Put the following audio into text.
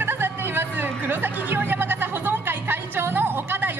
くださっています黒崎祇園山笠保存会会長の岡田。